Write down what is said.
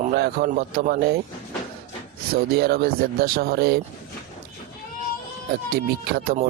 আমরা এখন বর্তমানে সৌদি আরবের জেদ্দা শহরে একটি বিখ্যাত।